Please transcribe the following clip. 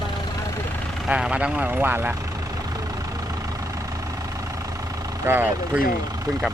มาตั้งแต่เมื่อวานแล้ว ก็เพิ่งกลับ